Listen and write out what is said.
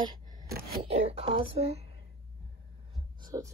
And Eric Hosmer. So it's